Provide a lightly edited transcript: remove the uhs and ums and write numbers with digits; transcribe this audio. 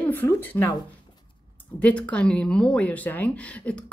Invloed. Nou, dit kan niet mooier zijn. Het